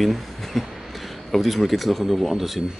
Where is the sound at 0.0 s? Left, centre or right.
Centre.